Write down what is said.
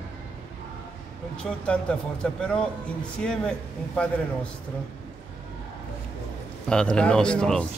Non c'ho tanta forza, però insieme un Padre Nostro. Padre nostro.